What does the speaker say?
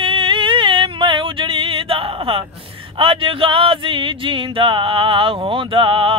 میں اجڑی دا، اڄ غازی جیندا ہوندا۔